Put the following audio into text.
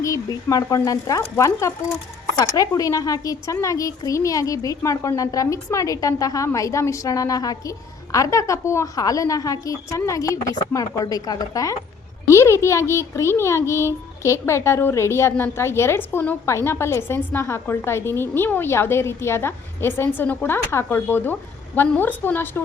Beet ಮಾಡ್ಕೊಂಡ ನಂತರ 1 ಕಪ್ಪು ಸಕ್ಕರೆ ಪುಡಿನ ಹಾಕಿ ಚೆನ್ನಾಗಿ ಕ್ರೀಮಿಯಾಗಿ ಬೀಟ್ ಮಾಡ್ಕೊಂಡ ನಂತರ ಮಿಕ್ಸ್ ಮಾಡಿಟ್ಟಂತಹ ಮೈದಾ ಮಿಶ್ರಣನ ಹಾಕಿ ಅರ್ಧ ಕಪ್ಪು ಹಾಲನ್ನು ಹಾಕಿ ಚೆನ್ನಾಗಿ ವಿಸ್ಕ್ ಮಾಡ್ಕೊಳ್ಬೇಕಾಗತ್ತೆ. ಈ ರೀತಿಯಾಗಿ ಕ್ರೀಮಿಯಾಗಿ cake batter ready ಆದ ನಂತರ 2 ಸ್ಪೂನು ಪೈನಾಪಲ್ ಎಸೆನ್ಸ್ನ ಹಾಕ್ಕೊಳ್ತಾ ಇದ್ದೀನಿ. ನೀವು ಯಾವುದೇ ರೀತಿಯಾದ ಎಸೆನ್ಸನ್ನು ಕೂಡ ಹಾಕ್ಕೊಳ್ಬೋದು. ಒಂದು 3 ಸ್ಪೂನಷ್ಟು.